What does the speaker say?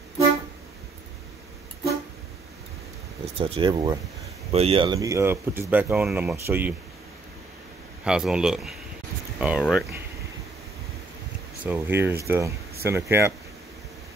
Let's touch it everywhere. But yeah, let me put this back on and I'm gonna show you how it's gonna look. All right. So here's the center cap.